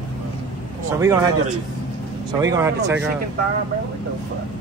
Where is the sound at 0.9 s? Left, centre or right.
Centre.